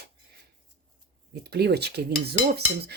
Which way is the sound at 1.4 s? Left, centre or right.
Right.